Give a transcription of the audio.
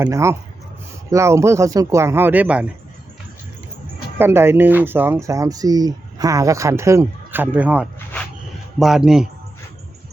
เอา เล่าอำเภอเขาสวนกวางเฮาเด้บาดนี้ ขั้นใด หนึ่ง สอง สาม สี่ ห้า ก็ขั้นเทิง ขั้นไปฮอด บาดนี้